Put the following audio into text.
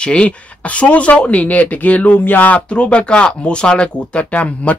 အဆိုးဆုံးအနေနဲ့တကယ်လို့များသူတို့ဘက်ကမိုဆာလက်ကိုတက်တမ်းမ